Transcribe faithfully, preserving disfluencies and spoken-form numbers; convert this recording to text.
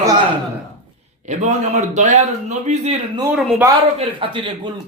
এবং আমার দয়ার নবীজির নূর মুবারকের খাতিরে গুল।